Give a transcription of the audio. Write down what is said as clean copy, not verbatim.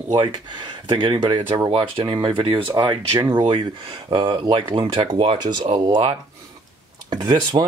Like, I think anybody that's ever watched any of my videos, I generally like Lumtec watches a lot. This one